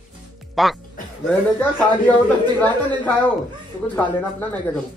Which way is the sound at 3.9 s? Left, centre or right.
Centre.